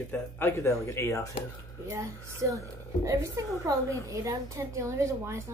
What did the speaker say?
I give that like an 8 out of 10. Yeah, still, everything will probably be an 8 out of 10. The only reason why it's not.